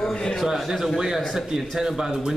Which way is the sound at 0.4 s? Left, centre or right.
Centre.